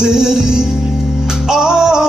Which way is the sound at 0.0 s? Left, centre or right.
Centre.